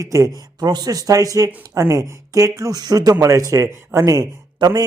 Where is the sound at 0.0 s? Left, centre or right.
Right.